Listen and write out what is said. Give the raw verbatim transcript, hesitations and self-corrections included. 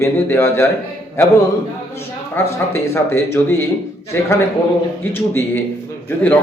বেঁধে দেওয়া যায় এবং তার সাথে সাথে যদি সেখানে কোনো কিছু দিয়ে যদি।